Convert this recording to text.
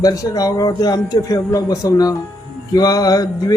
बऱ्याचशा गावागावात आमचे फेब्लॉक बसवणं किंवा दिवे.